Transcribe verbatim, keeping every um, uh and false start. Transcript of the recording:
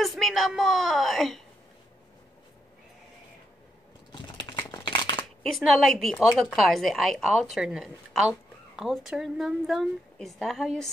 Me no more. It's not like the other cards that I alternate, al alternate them. Is that how you say?